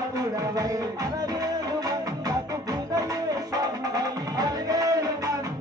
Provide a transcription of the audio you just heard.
Alivelu మంగకు హృదయేశ్వరుడై. Alivelu.